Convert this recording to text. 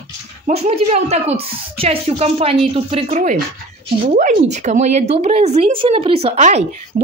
Может, мы тебя вот так вот с частью компании тут прикроем? Бонечка, моя добрая женщина пришла. Ай!